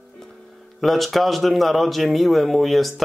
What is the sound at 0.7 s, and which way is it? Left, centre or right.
Speech, centre.